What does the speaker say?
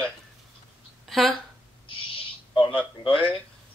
Huh? Oh, nothing. Go ahead.